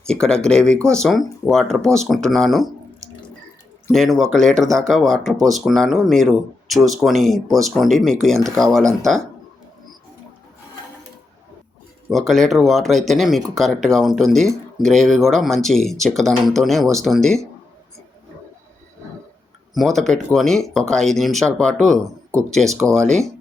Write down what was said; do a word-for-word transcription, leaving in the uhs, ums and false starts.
ఇక్కడ గ్రేవీ కోసం వాటర్ పోసుకుంటున్నాను. నేను ఒక లీటర్ దాకా వాటర్ పోసుకున్నాను. మీరు చూసుకొని పోసుకోండి, మీకు ఎంత కావాలంత. ఒక లీటర్ వాటర్ అయితేనే మీకు కరెక్ట్గా ఉంటుంది. గ్రేవీ కూడా మంచి చిక్కదనంతోనే వస్తుంది. మూత పెట్టుకొని ఒక ఐదు నిమిషాల పాటు కుక్ చేసుకోవాలి.